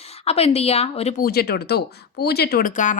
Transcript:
അപ്പോൾ എന്ത് ചെയ്യുക? ഒരു 0 ഇട്ട് കൊടുത്തു. 0 ഇട്ട് കൊടുക്കുക.